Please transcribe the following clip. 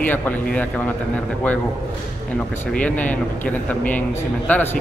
Cuál es la idea que van a tener de juego en lo que se viene, en lo que quieren también cimentar. Así.